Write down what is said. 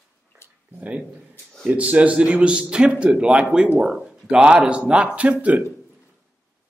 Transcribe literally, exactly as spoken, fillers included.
Okay? It says that he was tempted like we were. God is not tempted.